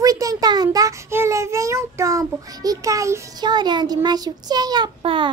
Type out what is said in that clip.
Fui tentar andar, eu levei um tombo e caí chorando e machuquei a pata.